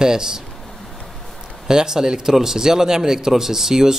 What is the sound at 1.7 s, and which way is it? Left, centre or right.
Speech, centre.